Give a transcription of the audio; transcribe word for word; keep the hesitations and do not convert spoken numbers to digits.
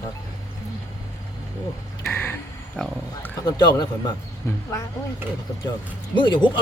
โอ้ เอา ผักกำจองนะข่อยมาก ว่าโอ้ย เอ้ยผักกำจองมือจะฮุบ.